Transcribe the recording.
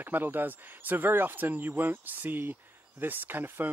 Metal does. So very often you won't see this kind of foam.